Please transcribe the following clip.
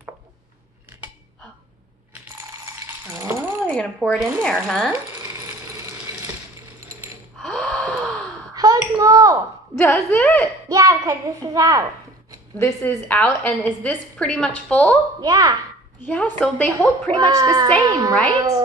Oh, you're going to pour it in there, huh? Hold more. Does it? Yeah, because this is out. This is out, and is this pretty much full? Yeah. Yeah, so they hold pretty much the same, right?